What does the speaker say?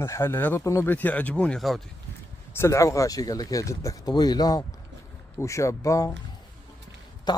الحالة هذو الطوموبيلات يعجبوني خاوتي، سلعه وغاشي قال لك يا جدك، طويلة وشابه.